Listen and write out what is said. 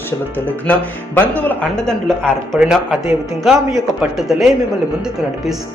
తొలగిన బంధువుల అండదండలు ఏర్పడిన అదేవిధంగా మీ యొక్క పట్టుదలే మిమ్మల్ని ముందుకు నడిపిస్తుంది.